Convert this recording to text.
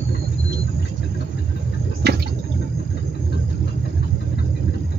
(no speech)